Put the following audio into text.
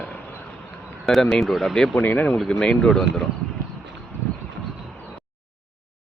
Main road அப்படியே போனீங்கன்னா உங்களுக்கு மெயின் ரோடு வந்துடும்.